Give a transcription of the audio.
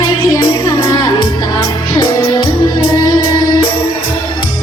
เคียงข้างกับเธอ